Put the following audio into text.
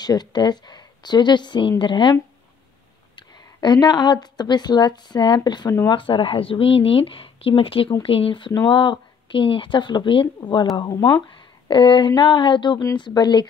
تيشيرتات 99 درهم. هنا هاد الطبيصلات simples في ال noir، صراحة زوينين كما قلت لكم، كاينين في ال noir، كاينين حتى في الأبيض. voilà هما. هنا هادو بالنسبة les.